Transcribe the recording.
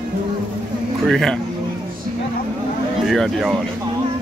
ခွေးရဘေးကတရားရတယ်။